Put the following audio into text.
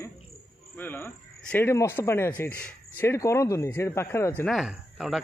ବୁଝିଲ ନା? ସେଇଠି ମସ୍ତ ପାଣି ଅଛି। ସେଇଠି କରନ୍ତୁନି, ସେଇଠି ପାଖରେ ଅଛି ନା। ତାଙ୍କୁ।